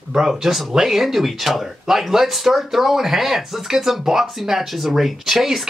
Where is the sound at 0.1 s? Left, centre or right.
Centre.